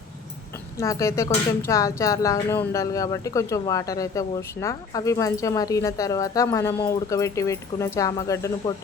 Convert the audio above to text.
నాకైతే కొంచెం చారు చారు లాగానే ఉండాలి కాబట్టి కొంచెం వాటర్ అయితే పోసిన. అవి మంచిగా మరిగిన తర్వాత మనము ఉడకబెట్టి పెట్టుకున్న చామగడ్డను పొట్టు.